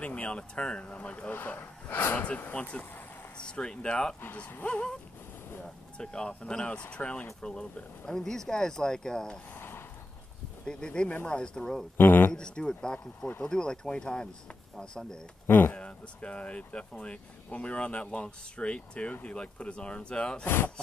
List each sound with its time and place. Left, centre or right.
0.0 s speech: left
1.3 s speech: left
3.3 s speech: centre
4.2 s speech: left
5.9 s speech: centre
9.6 s a sound: left
10.6 s speech: centre
11.1 s speech: left
11.3 s speech: centre
12.0 s speech: left
12.3 s speech: centre
15.4 s speech: left
15.7 s speech: left
20.4 s speech: left